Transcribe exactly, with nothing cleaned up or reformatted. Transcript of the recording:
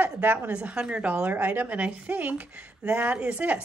That one is a hundred dollar item, and I think that is it.